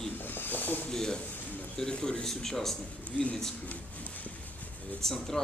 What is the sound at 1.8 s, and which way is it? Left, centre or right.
Speech, centre.